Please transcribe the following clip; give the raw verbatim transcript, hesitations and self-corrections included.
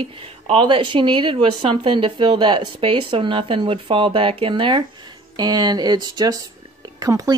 All that she needed was something to fill that space so nothing would fall back in there. And it's just complete.